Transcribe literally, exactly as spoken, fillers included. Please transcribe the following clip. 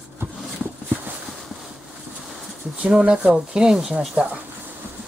うちの中をきれいにしました。